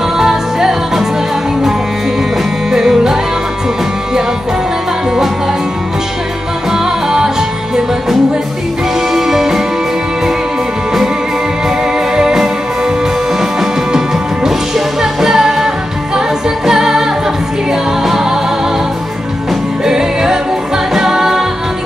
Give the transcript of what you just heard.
אשר עוצרי המובטחים, ואולי המתוק יהפוך למלוח, חיים של ממש ימלאו את ליבי. וכשמכה חזקה תפתיע, אהיה מוכנה.